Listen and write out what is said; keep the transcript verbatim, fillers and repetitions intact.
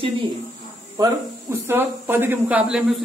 नहीं है, पर उस पद के मुकाबले में।